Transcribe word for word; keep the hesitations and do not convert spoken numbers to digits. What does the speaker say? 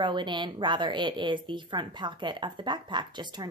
Throw it in, rather it is the front pocket of the backpack just turned.